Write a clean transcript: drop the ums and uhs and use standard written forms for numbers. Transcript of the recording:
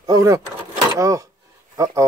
Oh no. Oh. Uh-oh.